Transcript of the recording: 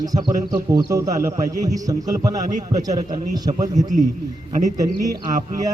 माणसापर्यंत पोहोचवता आलं पाहिजे, ही संकल्पना अनेक प्रचारकांनी शपथ घेतली आणि त्यांनी आपल्या.